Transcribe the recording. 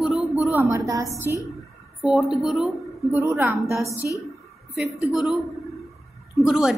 Guru, Guru Amar Das Ji. Fourth Guru, Guru Ramdas Ji. Fifth Guru, Guru.